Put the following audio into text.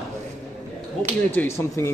What we're going to do is something.